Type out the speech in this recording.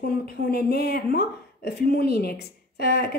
مطحونه ناعمة في ال Moulinex.